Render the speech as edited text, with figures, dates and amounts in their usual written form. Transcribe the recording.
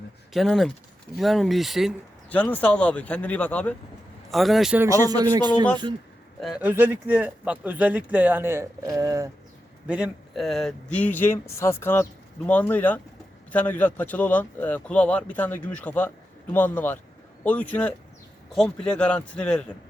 Kenan'ım, var mı bir isteğin? Canın sağlığı abi. Kendine iyi bak abi. Arkadaşlara bir şey söylemek Alan da pişman olmaz. istiyor musun? Özellikle bak, özellikle yani benim diyeceğim saz kanat dumanlıyla bir tane güzel paçalı olan kula var. Bir tane de gümüş kafa dumanlı var. O üçüne komple garantisini veririm.